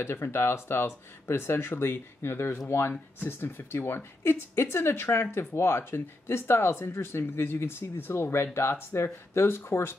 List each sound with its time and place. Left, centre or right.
0.0 s speech: left